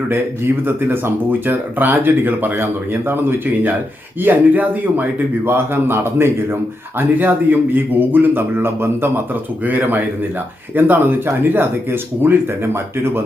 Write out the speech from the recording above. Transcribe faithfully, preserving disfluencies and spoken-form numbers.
ജീവിതത്തിൽ സംഭവിച്ച ട്രാജഡികൾ പറയാൻ തുടങ്ങി. എന്താണെന്ന് വെച്ച് കഴിഞ്ഞാൽ, ഈ അനുരാധയുമായിട്ട് വിവാഹം നടന്നെങ്കിലും അനുരാധയും ഈ ഗോകുലും തമ്മിലുള്ള ബന്ധം അത്ര സുഖകരമായിരുന്നില്ല. എന്താണെന്ന് വെച്ചാൽ, അനുരാധയ്ക്ക് സ്കൂളിൽ തന്നെ മറ്റൊരു ബന്ധം.